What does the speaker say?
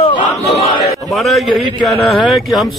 हमारा यही कहना है कि हम।